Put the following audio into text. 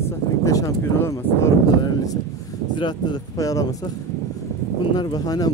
Ligde şampiyon olamazsak, Avrupa'da elensek, Ziraat'ta da kupayı alamasak bunlar bahane.